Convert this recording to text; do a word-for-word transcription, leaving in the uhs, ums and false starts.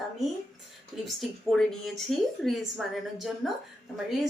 আমি লিপস্টিক পরে নিয়েছি রিলস বানানোর জন্য। আমার রিলস।